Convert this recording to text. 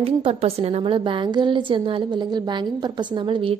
Banking പർപ്പസിന് നമ്മൾ ബാങ്കുകളിൽ ചെന്നാലും അല്ലെങ്കിൽ ബാങ്കിങ് പർപ്പസ് നമ്മൾ വീട്ടിൽ.